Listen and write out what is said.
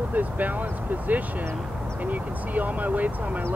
This balanced position, and you can see all my weights on my